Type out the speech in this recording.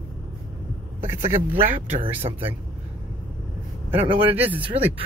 Look, it's like a raptor or something. I don't know what it is. It's really